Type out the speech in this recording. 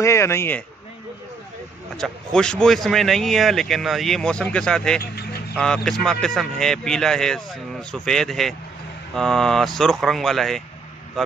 है या नहीं है? अच्छा, खुशबू इसमें नहीं है, लेकिन ये मौसम के साथ है। किस्मा किस्म है, पीला है, सफ़ेद है, सुर्ख रंग वाला है। तो आप।